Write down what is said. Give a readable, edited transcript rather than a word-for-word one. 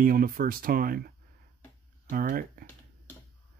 On the first time. All right.